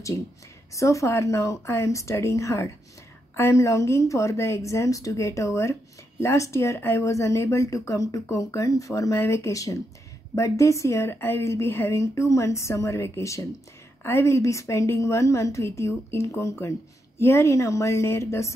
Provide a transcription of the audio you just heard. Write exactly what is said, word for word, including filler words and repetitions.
So far now I am studying hard. I am longing for the exams to get over. Last year I was unable to come to Konkan for my vacation. But this year I will be having two months summer vacation. I will be spending one month with you in Konkan. Here in Amalner the